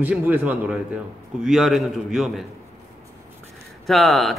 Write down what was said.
중심부에서만 놀아야 돼요. 그 위아래는 좀 위험해. 자,